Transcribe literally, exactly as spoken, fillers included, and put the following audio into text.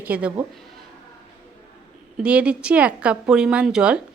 রেখে দেবো। দিয়ে দিচ্ছি এক কাপ পরিমাণ জল।